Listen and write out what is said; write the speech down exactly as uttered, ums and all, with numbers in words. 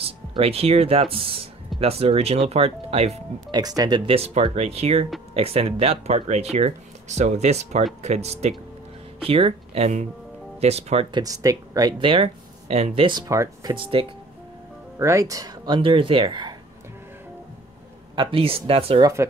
Right here, that's, that's the original part. I've extended this part right here, extended that part right here, so this part could stick here, and this part could stick right there, and this part could stick right under there. At least that's a rough